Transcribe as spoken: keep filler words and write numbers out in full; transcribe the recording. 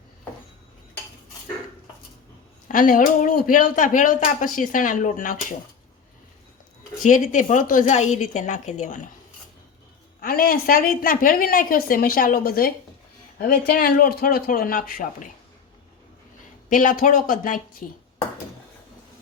અને હળવું હળવું ભેળવતા ભેળવતા પછી ચણાનો લોટ નાખશો. જે રીતે ભળતો જાય એ રીતે નાખી દેવાનો. આને સારી રીતના ભેળવી નાખ્યો છે મસાલો બધોય. હવે ચણાનો લોટ થોડો થોડો નાખશો આપણે. પહેલાં થોડોક જ નાખીએ.